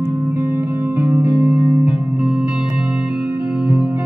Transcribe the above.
(no speech)